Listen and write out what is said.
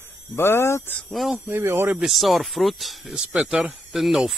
But, well, maybe a horribly sour fruit is better than no